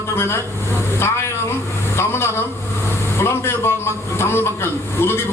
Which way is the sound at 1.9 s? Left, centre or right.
Left.